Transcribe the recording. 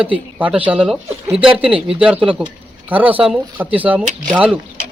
పాఠశాలలో విద్యార్థులకు కర్రసాము, కత్తిసాము, డాలు.